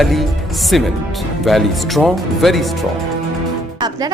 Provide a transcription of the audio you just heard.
Valley Cement. Valley strong, very strong. আপনারা।